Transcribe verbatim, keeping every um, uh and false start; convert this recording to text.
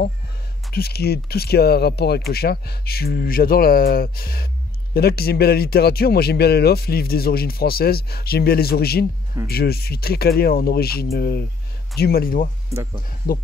Tout ce qui est, tout ce qui a rapport avec le chien. Je suis- J'adore la. Il y en a qui aiment bien la littérature, moi j'aime bien les L O F, livre des origines françaises. J'aime bien les origines. Hmm. Je suis très calé en origine euh, du malinois. D'accord. Donc.